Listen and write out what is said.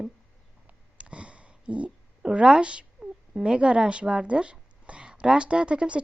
Rush, Mega Rush vardır. Rush'ta takım.